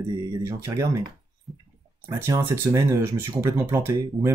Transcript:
Il y a des gens qui regardent, mais bah tiens, cette semaine, je me suis complètement planté, ou même.